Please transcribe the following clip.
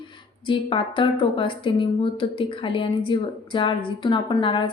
जी पातळ टोक असते निंबू तर ते खाली आणि जी जाड जिथून आपण नारळाचा.